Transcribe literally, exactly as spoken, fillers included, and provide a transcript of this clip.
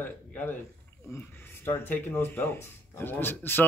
We gotta start taking those belts. I want 'em. So.